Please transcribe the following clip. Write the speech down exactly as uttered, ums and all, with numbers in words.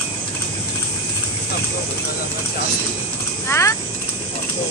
差不多，我要让它加速。啊？